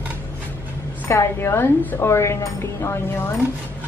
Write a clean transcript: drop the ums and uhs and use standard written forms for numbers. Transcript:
Scallions or ng green onion.